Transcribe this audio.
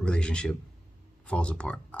Relationship falls apart.